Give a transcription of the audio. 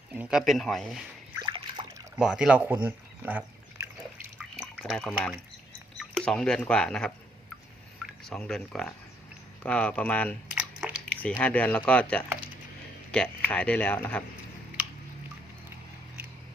อันนี้ก็เป็นหอย บ่อที่เราคุ้นนะครับ ก็ได้ประมาณ 2 เดือนกว่านะครับ 2 เดือนกว่า ก็ประมาณ 4-5 เดือนแล้วก็จะ แกะขายได้แล้วนะครับ